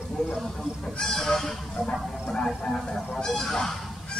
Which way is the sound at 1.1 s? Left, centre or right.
Centre.